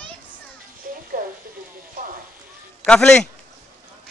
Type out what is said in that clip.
Kafli.